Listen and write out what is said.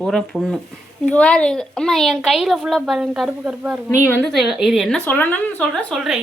பூரா புண்ணு. இங்கே பாரு அம்மா, என் கையில் ஃபுல்லாக பாருங்க, கருப்பு கருப்பாக இருக்கும். நீ வந்து இது என்ன சொல்லணும்னு சொல்கிறேன்.